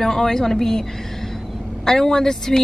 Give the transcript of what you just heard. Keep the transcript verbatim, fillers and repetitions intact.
Don't always want to be, I don't want this to be